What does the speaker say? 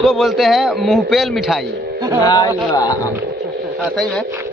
को बोलते हैं मुंहपेल मिठाई। हाँ, सही है।